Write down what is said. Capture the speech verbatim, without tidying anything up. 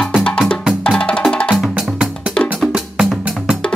(no speech)